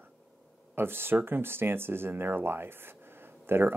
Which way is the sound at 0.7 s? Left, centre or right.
Right.